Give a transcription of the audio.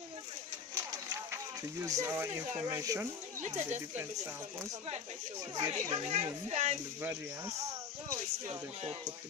To use our information in the different samples to get the mean and variance for the whole population.